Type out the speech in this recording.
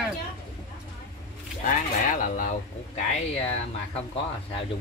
Đáng lẽ là củ cải mà không có xào dùng.